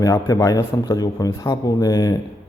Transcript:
앞에 마이너스 3까지 곱하면 4분의